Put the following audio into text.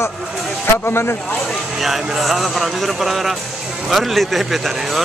Tapa mönnum? Já, ég meina það er bara, við þurfum bara að vera örlítið einbeittari.